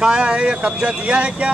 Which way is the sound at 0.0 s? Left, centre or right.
Centre.